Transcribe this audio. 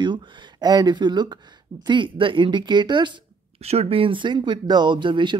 You. And if you look, see, the indicators should be in sync with the observation.